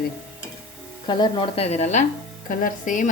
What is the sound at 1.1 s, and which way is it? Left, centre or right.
A woman's voice, centre.